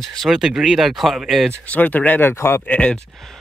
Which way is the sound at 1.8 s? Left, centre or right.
Left.